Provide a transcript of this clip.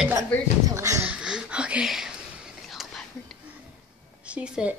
Bad bird. Tell them bad bird. Okay. Tell bad bird. She said.